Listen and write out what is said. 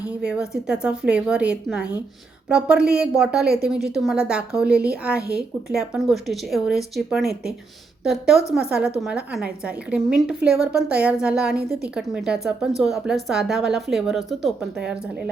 व्यवस्थित त्याचा फ्लेवर येत नाही. प्रॉपरली एक बॉटल येते, मी जी तुम्हाला दाखवलेली आहे, कुठल्या पण गोष्टीची, एव्हरेस्टची पण येते, तर तोच मसाला तुम्हाला आणायचा. इकडे मिंट फ्लेवर पण तयार झाला आणि ते तिखट मिठाचा पण जो आपला साधावाला फ्लेवर असतो तो पण तयार झालेला.